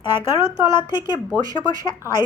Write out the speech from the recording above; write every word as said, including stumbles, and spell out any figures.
এগারো তলা থেকে বসে বসে।